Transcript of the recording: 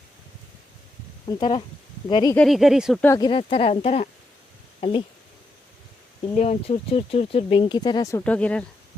ಒಂಥರ ಗರಿ ಗರಿ ಗರಿ ಸುಟ್ಟೋಗಿರೋ ಥರ ಒಂಥರ. ಅಲ್ಲಿ ಇಲ್ಲಿ ಒಂದು ಚೂರು ಚೂರು ಚೂರು ಚೂರು ಬೆಂಕಿ ಥರ ಸುಟ್ಟೋಗಿರೋ.